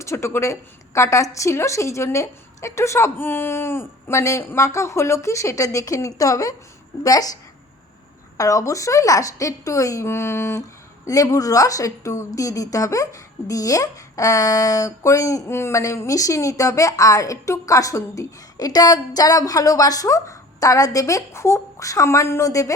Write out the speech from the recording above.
ছোটো করে কাটা ছিল, সেই জন্যে একটু সব মানে মাখা হলো কি সেটা দেখে নিতে হবে, ব্যাস। আর অবশ্যই লাস্টে একটু ওই লেবুর রস একটু দিয়ে দিতে হবে, দিয়ে করে মানে মিশিয়ে নিতে হবে। আর একটু কাসুন্দি, এটা যারা ভালোবাসো তারা দেবে, খুব সামান্য দেবে।